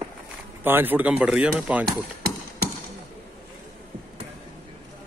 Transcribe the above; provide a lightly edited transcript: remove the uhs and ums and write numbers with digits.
5 foot कम पड़ रही है हमें, 5 फुट।